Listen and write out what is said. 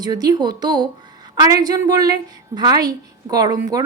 যদি হতো। আর একজন বললে, ভাই, গরম গরম।